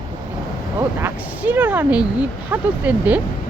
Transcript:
낚시를 하네. 이 파도 센데?